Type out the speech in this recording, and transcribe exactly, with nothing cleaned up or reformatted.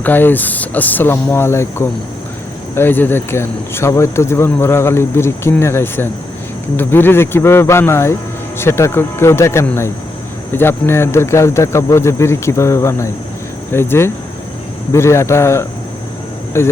Guys, আসসালামু আলাইকুম। এই যে দেখেন, সবাই তো জীবন ভরা খালি বিড়ি কিনে খাইছেন, কিন্তু বিড়ি যে কিভাবে বানায় সেটা কেউ দেখেন নাই। এই যে আপনাদেরকে আজ দেখাবো যে বিড়ি কিভাবে বানায়। এই যে বিড়ি আটা। এই যে।